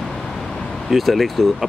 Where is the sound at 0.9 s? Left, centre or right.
Centre.